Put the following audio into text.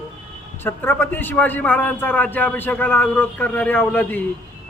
छत्रपती शिवाजी महाराजांचा राज्याभिषेकाला विरोध करणारी अवलादी.